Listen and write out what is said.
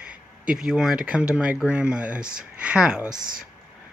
If you wanted to come to my grandma's house.